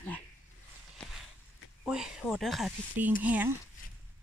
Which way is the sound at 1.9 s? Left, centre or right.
Centre.